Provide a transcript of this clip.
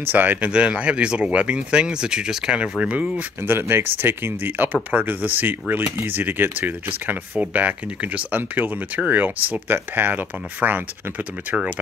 Inside. And then I have these little webbing things that you just kind of remove, and then it makes taking the upper part of the seat really easy to get to. They just kind of fold back and you can just unpeel the material, slip that pad up on the front, and put the material back.